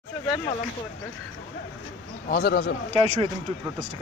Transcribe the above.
أسۍ حظ آے ملم پور پٮ۪ٹھ۔ ہاں سر، ہاں سر، کیٛازِ چھُو ییٚتٮ۪ن تُہۍ پروٹیسٹ؟